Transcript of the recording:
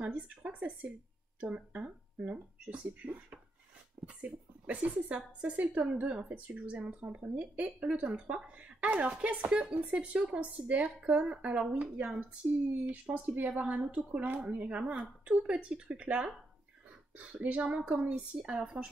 Je crois que ça c'est le tome 1, non, je sais plus. C'est bon. Bah si, c'est ça. Ça c'est le tome 2 en fait, celui que je vous ai montré en premier, et le tome 3. Alors, qu'est-ce que Inceptio considère comme... Alors oui, il y a un petit... Je pense qu'il va y avoir un autocollant. Il y a vraiment un tout petit truc là. Légèrement corné ici. Alors franchement,